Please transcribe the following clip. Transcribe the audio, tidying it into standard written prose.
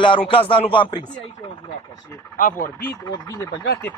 Le aruncați, dar nu v-am prins. Aici o groapă și a vorbit, o bine băgate.